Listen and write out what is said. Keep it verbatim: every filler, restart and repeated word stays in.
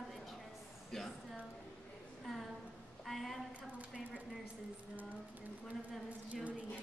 Interests. Yeah. So, um, I have a couple favorite nurses though, and one of them is Jody.